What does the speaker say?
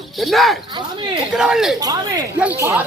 என்ன? உக்கிரவள்ளி, என் பாத